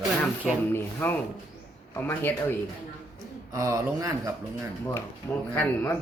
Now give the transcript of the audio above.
น้ำส้มนี่เฮาเอามาเฮ็ดเอาเอง โรงงานครับโรงงาน บ่มองขั้นมา